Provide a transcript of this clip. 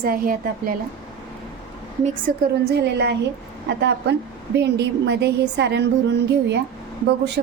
आहे. आता आपल्याला मिक्स करून झालेलं आहे. आता आपण भेंडीमध्ये हे सारण भरून घेऊया. बघू.